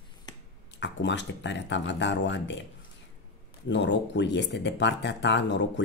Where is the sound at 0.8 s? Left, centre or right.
Left.